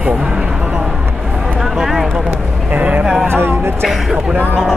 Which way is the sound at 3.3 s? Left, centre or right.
Right.